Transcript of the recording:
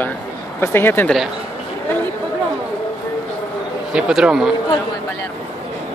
Fast det heter inte det. Hippodromo. Hippodromo. Palermo.